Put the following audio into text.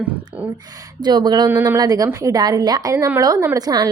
ജോബുകളൊന്നും നമ്മളധികം ഇടാറില്ല. അതിന് നമ്മളോ നമ്മുടെ ചാനൽ.